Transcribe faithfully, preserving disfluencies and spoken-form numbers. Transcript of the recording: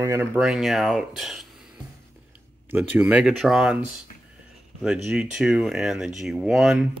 We're gonna bring out the two Megatrons, the G two and the G one.